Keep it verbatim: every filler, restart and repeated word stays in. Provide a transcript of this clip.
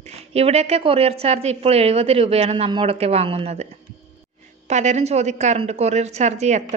ഇവിടെയൊക്കെ courier charge ഇപ്പോൾ എഴുപത് രൂപയാണ് നമ്മോടൊക്കെ വാങ്ങുന്നത്. പലരും ചോദിക്കാറുണ്ട് കൊറിയർ ചാർജ് എത്ര.